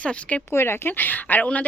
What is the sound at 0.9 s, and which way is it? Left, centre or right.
Speech, left.